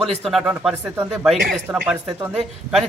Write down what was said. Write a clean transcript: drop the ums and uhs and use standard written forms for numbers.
ఇస్తున్నటువంటి పరిస్థితి ఉంది, బైకులు ఇస్తున్న పరిస్థితి ఉంది. కానీ